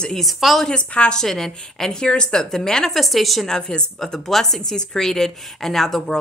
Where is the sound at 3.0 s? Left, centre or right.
Centre.